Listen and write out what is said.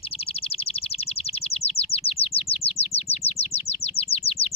(no speech)